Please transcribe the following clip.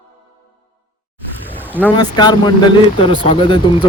नमस्कार मंडळी, तर स्वागत आहे तुमचं.